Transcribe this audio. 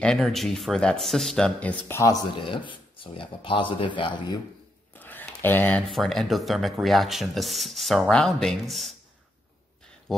Energy for that system is positive, so we have a positive value. And for an endothermic reaction, the surroundings will